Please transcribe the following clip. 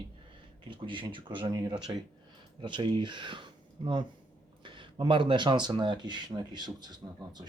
Kilkudziesięciu korzeni raczej no, ma marne szanse na jakiś sukces, na coś.